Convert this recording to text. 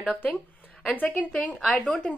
Of thing. And second thing, I don't think.